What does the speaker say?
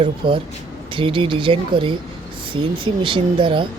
উপর 3D design করে CNC machine দ্বারা।